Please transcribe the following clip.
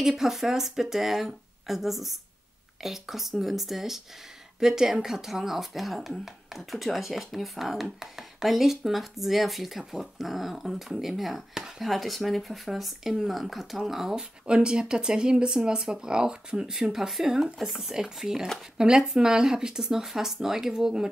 Die Parfums bitte, also das ist echt kostengünstig, bitte im Karton aufbehalten. Da tut ihr euch echt einen Gefallen. Weil Licht macht sehr viel kaputt, ne? Und von dem her behalte ich meine Parfums immer im Karton auf. Und ich habe tatsächlich ein bisschen was verbraucht. Für ein Parfüm ist es echt viel. Beim letzten Mal habe ich das noch fast neu gewogen mit